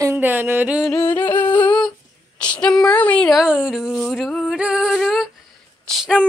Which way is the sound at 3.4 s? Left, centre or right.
Centre.